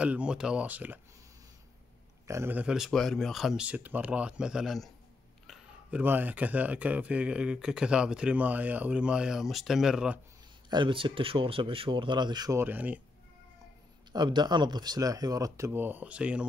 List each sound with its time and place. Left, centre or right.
0.0 s speech: centre
2.2 s speech: centre
10.7 s speech: centre
14.1 s speech: centre